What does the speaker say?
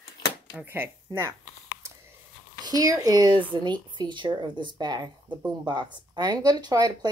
Okay, now, here is the neat feature of this bag, the boombox. I'm going to try to play